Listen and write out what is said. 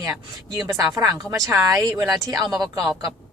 เนี่ยยืมภาษาฝรั่งเข้ามาใช้ เวลาที่เอามาประกอบกับ